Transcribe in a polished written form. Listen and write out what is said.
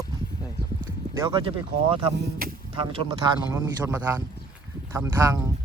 ใช่ครับ เดี๋ยวก็จะไปขอทำทางชนประทานฝั่งนู้นมีชนประทาน ทำทาง